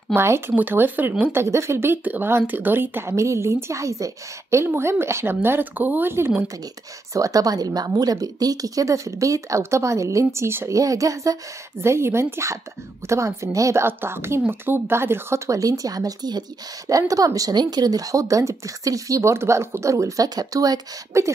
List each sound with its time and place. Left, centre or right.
0.1 s speech: right
0.6 s speech: right
1.3 s speech: right
7.2 s speech: right
10.7 s speech: right
11.8 s speech: right
13.8 s speech: right